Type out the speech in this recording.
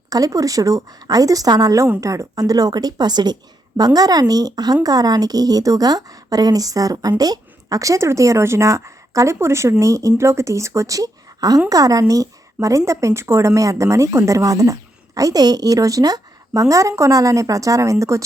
కలిపురుషుడు 5 స్థానాల్లో ఉంటాడు. అందులో ఒకటి పసిడి. బంగారాన్ని అహంకారానికి హేతువుగా పరిగణిస్తారు. అంటే అక్షయ తృతీయ రోజున కలిపురుషుడిని ఇంట్లోకి తీసుకొచ్చి అహంకారాన్ని మరింత పెంచుకోవడమే అర్థమని కొందరి వాదన. అయితే ఈ రోజున బంగారం కొనాలనే ప్రచారం ఎందుకు?